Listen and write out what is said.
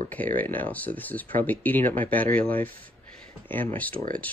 4K right now, so this is probably eating up my battery life and my storage.